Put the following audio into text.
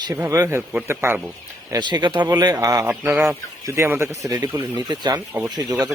সেভাবেও help করতে পারবো। সে কথা বলে আপনারা যদি আমাদের কাছে রেডি পলি নিতে চান অবশ্যই যোগাযোগ।